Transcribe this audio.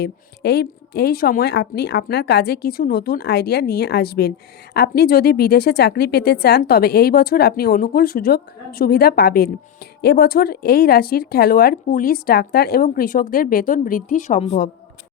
এই সময় আপনি আপনার কাজে কিছু নতুন আইডিয়া নিয়ে আসবেন। আপনি যদি বিদেশে চাকরি পেতে চান, তবে এই বছর আপনি অনুকূল সুযোগ সুবিধা পাবেন। এবছর এই রাশির খেলোয়াড়, পুলিশ, ডাক্তার এবং কৃষকদের বেতন বৃদ্ধি সম্ভব।